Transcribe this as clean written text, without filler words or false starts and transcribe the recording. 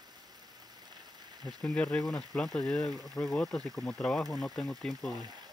Es que un día riego unas plantas y riego otras y como trabajo no tengo tiempo de.